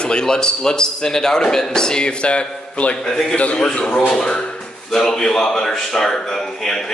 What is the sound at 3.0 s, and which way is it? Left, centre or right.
Speech, centre.